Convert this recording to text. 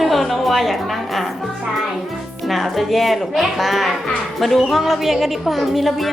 น้องวาอยากนั่งอ่าง ใช่ หนาวจะแย่ลูกไปมาดูห้องระเบียงกันดีกว่า มีระเบียง